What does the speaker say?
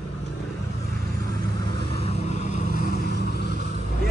(no speech)